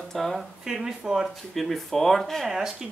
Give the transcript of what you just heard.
Tá firme e forte. Firme e forte. É, acho que.